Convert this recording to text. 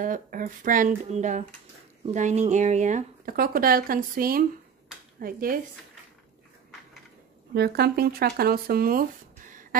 Her friend in the dining area. The crocodile can swim like this. Their camping truck can also move.